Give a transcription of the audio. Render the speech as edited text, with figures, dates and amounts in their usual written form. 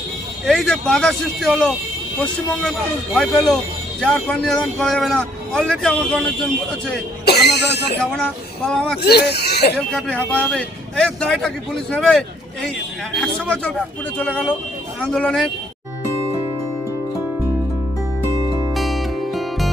এই যে বাধা সৃষ্টি হলো, পশ্চিমবঙ্গের মানুষ ভয় পেল যে আর কন্যাদান করা যাবে না। অলরেডি আমাকে অনেকজন বলেছে আমরা সব যাবো না বাবা, আমার ছেলে জেল কাটবে, হাঁপা হবে, এর দায়টা কি পুলিশ নেবে? এই 100 বছর ব্যাকফুটে চলে গেল আন্দোলনের।